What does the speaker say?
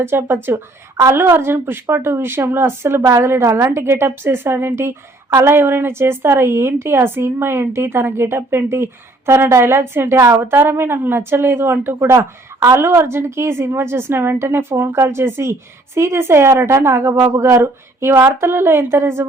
చెప్పచ్చు. అల్లు అర్జున్ పుష్ప 2 విషయంలో అస్సలు బాగలేడు. అలాంటి గెటప్స్ వేసాడేంటి? అలా ఎవరైనా చేస్తారా ఏంటి? ఆ సినిమా ఏంటి? తన గెటప్ ఏంటి? తన డైలాగ్స్ ఏంటి? ఆ అవతారమే నాకు నచ్చలేదు అంటూ కూడా అల్లు అర్జున్కి సినిమా చూసిన వెంటనే ఫోన్ కాల్ చేసి సీరియస్ అయ్యారట నాగబాబు గారు. ఈ వార్తలలో ఎంత నిజమో.